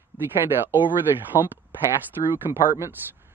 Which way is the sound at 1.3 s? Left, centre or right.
Left.